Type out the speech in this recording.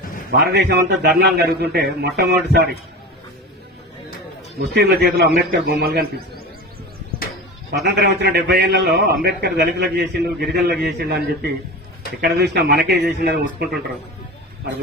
భారతదేశం అంతా ధర్నాలు జరుగుతుంటే మొట్టమొదటిసారి ముస్లింల చేతిలో అంబేద్కర్ బొమ్మలు కనిపిస్తుంది. స్వతంత్రం వచ్చిన 70 ఏళ్లలో అంబేద్కర్ దళితులకు చేసిండు, గిరిజనులకు చేసిండు అని చెప్పి ఎక్కడ చూసినా మనకే చేసిండని ఒప్పుకుంటుంటారు. మరి.